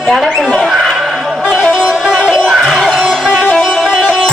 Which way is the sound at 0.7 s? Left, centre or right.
Centre.